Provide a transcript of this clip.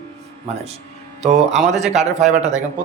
মানে তো আমাদের যে কাঠের ফাইবারটা দেখেন।